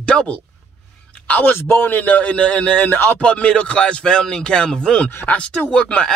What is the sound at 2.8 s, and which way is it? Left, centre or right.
Speech, left.